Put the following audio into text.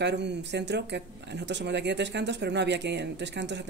Un centro que nosotros somos de aquí de Tres Cantos, pero no había aquí en Tres Cantos.